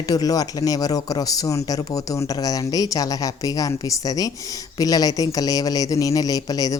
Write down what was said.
పల్లెటూరులో అట్లనే ఎవరో ఒకరు వస్తూ ఉంటారు, పోతూ ఉంటారు కదండి, చాలా హ్యాపీగా అనిపిస్తుంది. పిల్లలైతే ఇంకా లేవలేదు, నేనే లేపలేదు.